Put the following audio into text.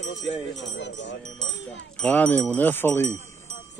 Hrane mu ne fali.